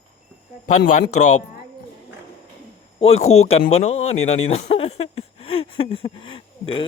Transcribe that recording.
พันธุ์หวานกรอบ โอ้ยคู่กันบ่เนาะนี่เนาะนี่เนาะ เด้